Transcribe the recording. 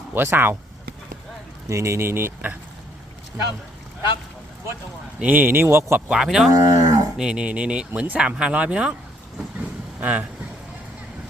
หัวสาว นี่นี่นี่นี่อ่ะ ครับครับ นี่นี่วัวขวบกว่าพี่น้อง นี่นี่นี่นี่13,500พี่น้อง